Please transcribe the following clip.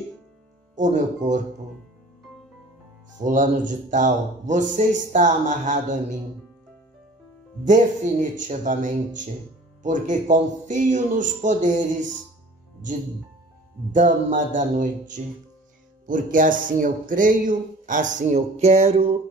O meu corpo. Fulano de tal, você está amarrado a mim, definitivamente, porque confio nos poderes de Dama da Noite, porque assim eu creio, assim eu quero.